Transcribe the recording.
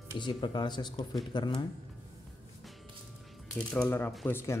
इसी प्रकार से इसको फिट करना है। हीट रोलर आपको इसके